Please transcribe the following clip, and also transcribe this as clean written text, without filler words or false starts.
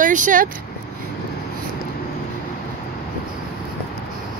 Dealership.